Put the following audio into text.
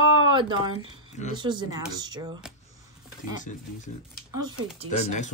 Oh, darn. Yeah. This was an Astro. Decent, decent. That was pretty decent. The next